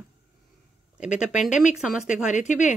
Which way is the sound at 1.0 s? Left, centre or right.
Centre.